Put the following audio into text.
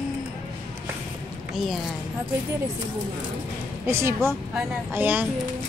Ayan. Ah, pwede resibo, ma'am. Resibo? Ayan. Thank you.